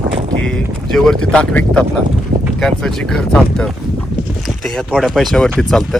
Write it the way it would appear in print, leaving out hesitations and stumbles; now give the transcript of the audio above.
की जे वरती ताक विकतात ना, त्यांचं जे घर चालतं ते ह्या थोड्या पैशावरतीच चालतं.